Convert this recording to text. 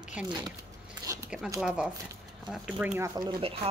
Can you? Get my glove off. I'll have to bring you up a little bit higher.